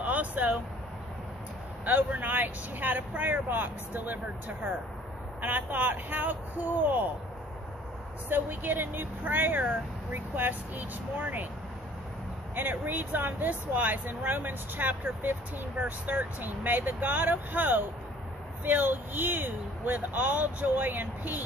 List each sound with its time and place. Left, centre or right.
0.0 s vehicle: right
2.0 s speech: right
8.3 s speech: right
12.5 s speech: right